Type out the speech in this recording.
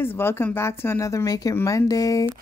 Welcome back to another Make It Monday.